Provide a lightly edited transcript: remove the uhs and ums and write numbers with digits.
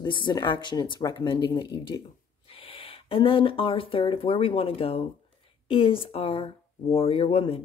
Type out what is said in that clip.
This is an action it's recommending that you do. And then our third of where we want to go is our warrior woman.